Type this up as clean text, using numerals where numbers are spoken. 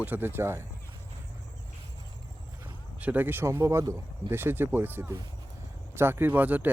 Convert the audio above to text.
পৌঁছাতে চায়, সেটা কি সম্ভব আদৌ? দেশের যে পরিস্থিতি, চাকরির বাজারটা।